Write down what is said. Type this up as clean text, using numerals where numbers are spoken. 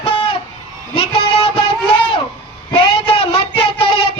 వికారాబాద్ లో పేద మధ్య తరగతి.